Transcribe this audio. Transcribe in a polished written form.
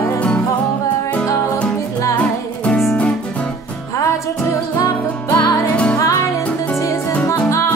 And cover it all up with lies. I try to laugh about it, hiding the tears in my eyes.